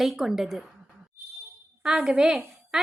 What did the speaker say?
கொண்டது. ஆகவே.